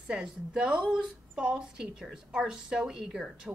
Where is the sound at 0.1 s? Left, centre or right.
Centre.